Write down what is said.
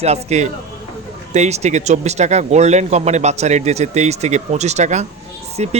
আজকে 23 থেকে 24 টাকা। গোল্ডেন কোম্পানি বাচ্চা রেট দিয়েছে 23 থেকে 25 টাকা। সিপি।